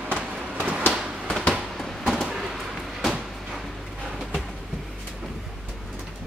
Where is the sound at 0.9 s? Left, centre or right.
Centre.